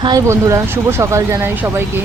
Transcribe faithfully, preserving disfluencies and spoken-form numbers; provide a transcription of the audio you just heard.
High বন্ধুরা, শুভ সকাল জানাই সবাইকে।